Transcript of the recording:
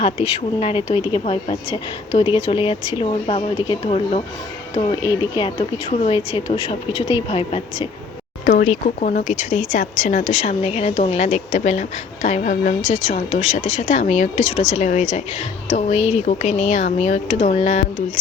হাতি সুর নাড়ে, তো এইদিকে ভয় পাচ্ছে। তো ওইদিকে চলে যাচ্ছিলো, ওর বাবা ওইদিকে ধরলো। তো এইদিকে এত কিছু রয়েছে, তো সব কিছুতেই ভয় পাচ্ছে। তো রিকু কোনো কিছুতেই চাপছে না। তো সামনে এখানে দোলনা দেখতে পেলাম, তো আমি ভাবলাম যে চল তোর সাথে সাথে আমিও একটু ছোটো ছেলে হয়ে যাই। তো ওই রিকুকে নিয়ে আমিও একটু দোলনা দুলছি।